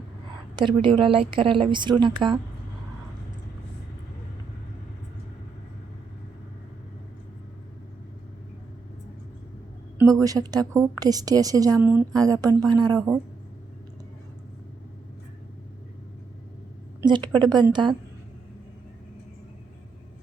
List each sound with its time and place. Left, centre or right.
0.5 s a woman's voice: right
10.0 s a woman's voice: centre
17.0 s a woman's voice: centre